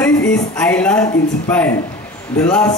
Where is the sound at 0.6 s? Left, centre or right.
Centre.